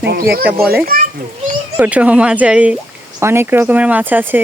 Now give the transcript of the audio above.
কি একটা বলে, ছোট মাঝারি অনেক রকমের মাছ আছে।